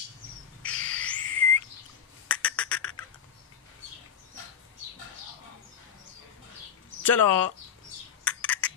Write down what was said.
چلو.